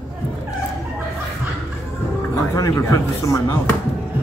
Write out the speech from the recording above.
I can't even put this in my mouth.